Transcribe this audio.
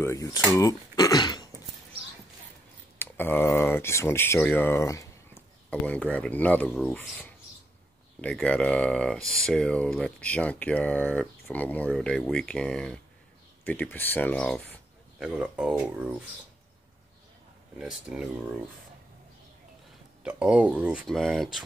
YouTube. Just want to show y'all, I went and grabbed another roof. They got a sale at the junkyard for Memorial Day weekend, 50% off. They go the old roof, and that's the new roof. The old roof, man,